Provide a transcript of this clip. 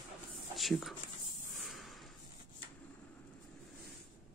Чик.